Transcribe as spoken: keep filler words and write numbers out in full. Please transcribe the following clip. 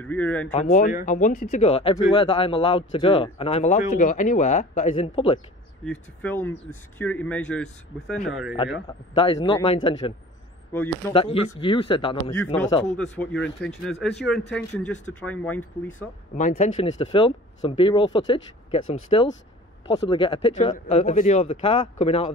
The rear entrance I'm, want, there. I'm wanting to go everywhere that I'm allowed to go, and I'm allowed to go anywhere that is in public. You have to film the security measures within our area. I, that is not my intention. Well, you've not told that you, us. You said that, not, not You've not myself. told us what your intention is. Is your intention just to try and wind police up? My intention is to film some B-roll footage, get some stills, possibly get a picture, And, and a, a video of the car coming out of